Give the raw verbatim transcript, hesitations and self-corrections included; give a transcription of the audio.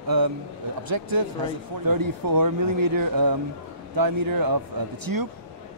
Um, objective has a thirty-four millimeter um, diameter of uh, the tube.